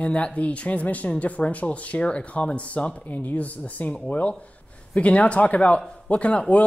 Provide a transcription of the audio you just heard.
And that the transmission and differential share a common sump and use the same oil. We can now talk about what kind of oil